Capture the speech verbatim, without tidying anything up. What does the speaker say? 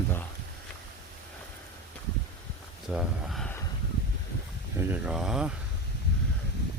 자, 여기가.